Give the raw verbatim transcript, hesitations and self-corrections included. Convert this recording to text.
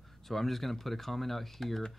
So I'm just gonna put a comment out here.